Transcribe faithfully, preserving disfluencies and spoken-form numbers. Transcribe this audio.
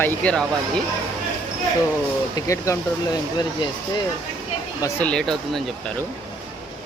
పైకి రావాలి. So ticket కౌంటర్లో ఎంక్వైరీ చేస్తే బస్సు లేట్ అవుతుందని చెప్పారు.